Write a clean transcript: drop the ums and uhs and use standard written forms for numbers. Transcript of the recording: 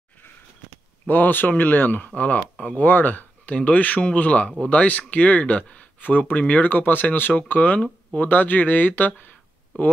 Bom, seu Mileno, olha lá, agora tem dois chumbos lá. O da esquerda foi o primeiro que eu passei no seu cano, o da direita, o